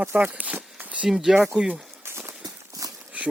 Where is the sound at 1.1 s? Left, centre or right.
Centre.